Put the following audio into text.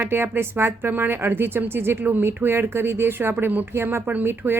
માટે આપણે સ્વાદ પ્રમાણે અડધી ચમચી જેટલું મીઠું એડ કરી દઈશું. આપણે મુઠિયામાં પણ મીઠું.